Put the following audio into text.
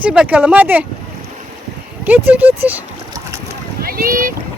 Getir bakalım hadi. Getir getir. Ali.